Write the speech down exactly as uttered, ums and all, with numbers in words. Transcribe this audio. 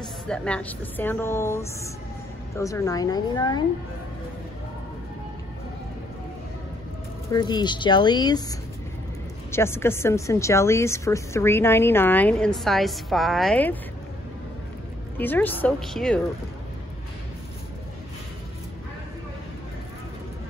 That match the sandals. Those are nine ninety-nine. What are these jellies? Jessica Simpson jellies for three ninety-nine in size five. These are so cute.